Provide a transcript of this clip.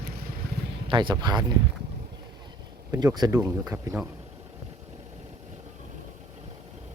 ใต้สะพานเนี่ย เพิ่นยกสะดุ้งอยู่ครับพี่น้อง